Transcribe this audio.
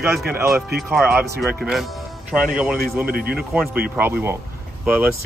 You guys get an LFP car, I obviously recommend trying to get one of these limited unicorns, but you probably won't. But let's